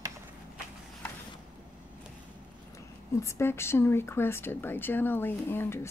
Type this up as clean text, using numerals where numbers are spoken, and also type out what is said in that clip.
Inspection requested by Jenilee Anderson.